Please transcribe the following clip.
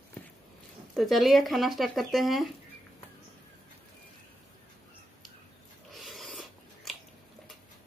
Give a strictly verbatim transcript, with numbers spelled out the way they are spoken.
तो चलिए खाना स्टार्ट करते हैं।